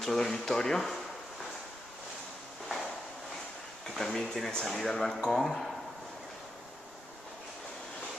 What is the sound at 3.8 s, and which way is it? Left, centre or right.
Speech, centre.